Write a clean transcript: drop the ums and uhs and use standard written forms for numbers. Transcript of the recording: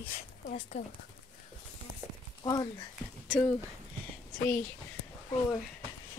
Let's go. 1, 2, 3, 4.